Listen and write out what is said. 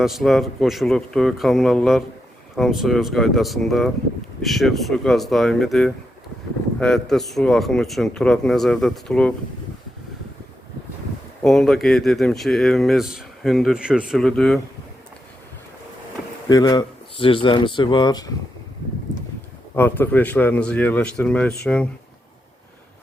Ağaclar qoşulubdur, kommunallar hamısı öz qaydasında. İşıq, su, qaz daimidir. Həyətdə su axımı üçün turab nəzərdə tutulub. Onu da qeyd edim ki, evimiz hündür kürsülüdür. Belə zirzəmisi var. Artıq veşlərinizi yerləşdirmək üçün.